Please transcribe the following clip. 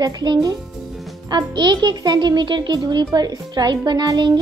रख लेंगे। अब 1-1 सेंटीमीटर की दूरी पर स्ट्राइप बना लेंगे।